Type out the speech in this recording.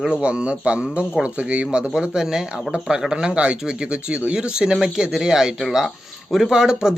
വന്ന് പന്തം കൊളുത്തുകയും അതുപോലെ തന്നെ അവിടെ പ്രകടനം കാഴ്ചവെക്കുകയൊക്കെ ചെയ്തു. ഈ ഒരു സിനിമയ്ക്കെതിരെയായിട്ടുള്ള ഒരുപാട്